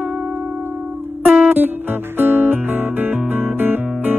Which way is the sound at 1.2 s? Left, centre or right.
Right.